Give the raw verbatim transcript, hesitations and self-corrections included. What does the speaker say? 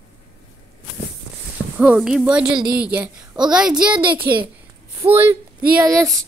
होगी, बहुत जल्दी हुई है। और गाइस ये देखें फुल रियलिस्टिक।